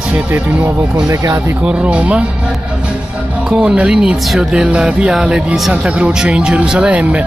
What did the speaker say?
Siete di nuovo collegati con Roma, con l'inizio del viale di Santa Croce in Gerusalemme.